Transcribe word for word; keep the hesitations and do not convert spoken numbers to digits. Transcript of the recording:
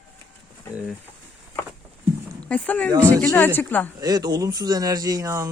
Ee, Ya Ay, samimi bir şekilde şey- açıkla. Evet, olumsuz enerjiye inanan.